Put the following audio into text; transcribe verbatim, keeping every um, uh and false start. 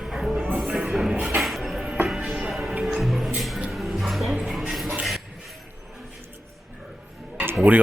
오리가.